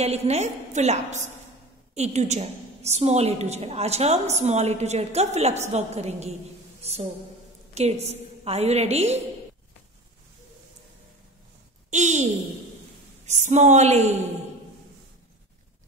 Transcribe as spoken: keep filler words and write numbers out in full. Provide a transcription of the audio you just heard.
क्या लिखना है? Fill-ups A to Z, small a to Z. आज हम small A to Z का fill-ups work करेंगे। So kids, are you ready? A, small a.